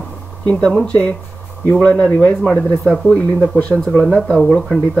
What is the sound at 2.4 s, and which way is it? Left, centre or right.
Speech, centre.